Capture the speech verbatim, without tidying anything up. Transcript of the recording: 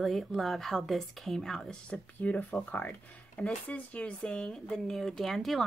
Really love how this came out. This is a beautiful card. And this is using the new Dandelion.